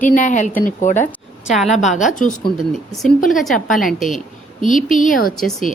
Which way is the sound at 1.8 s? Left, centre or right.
Left.